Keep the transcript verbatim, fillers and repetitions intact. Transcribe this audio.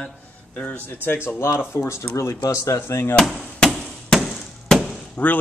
There's, it takes a lot of force to really bust that thing up. Really.